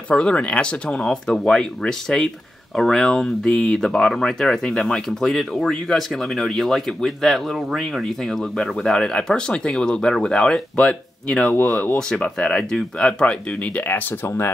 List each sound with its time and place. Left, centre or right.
0.1 s speech: centre
12.1 s speech: centre
13.8 s speech: left